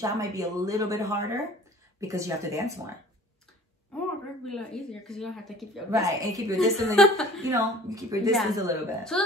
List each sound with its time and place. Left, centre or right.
0.0 s speech: centre
4.5 s speech: centre
5.9 s speech: centre
7.0 s speech: centre
7.4 s speech: centre
8.3 s speech: centre
8.5 s speech: centre